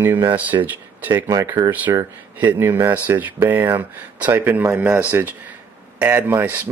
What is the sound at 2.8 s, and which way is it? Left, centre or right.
Speech, right.